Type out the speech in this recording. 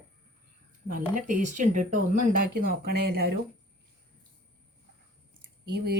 നല്ല ടേസ്റ്റ് ഉണ്ട് കേട്ടോ. ഒന്ന് ഉണ്ടാക്കി നോക്കണേ എല്ലാവരും. ഈ വീഡിയോ.